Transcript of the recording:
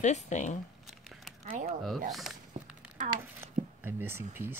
This thing? I don't know. Oops. Ow. I'm missing piece.